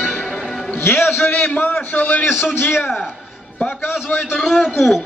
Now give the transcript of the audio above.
Ежели маршал или судья показывает руку.